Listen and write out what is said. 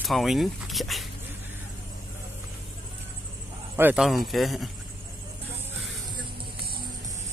Thao in. Oi, ta hung khe.